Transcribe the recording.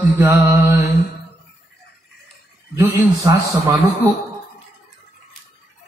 जाए। जो इन सात सामानों को।